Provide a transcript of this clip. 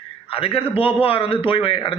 அதுக்கடுத்து போக போக அவர் வந்து தோய்வு.